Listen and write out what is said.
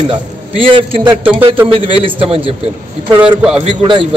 PAF కింద 99,000 ఇస్తామని చెప్పారు. ఇప్పటి వరకు అవి కూడా.